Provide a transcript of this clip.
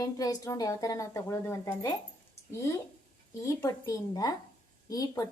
Front waist round ಯಾವ ಥರ ನಾವು ತಗೊಳ್ಳೋದು ಅಂತಂದರೆ, ಈ ಪಟ್ಟಿಯಿಂದ ಈ ಪಟ್ಟಿ.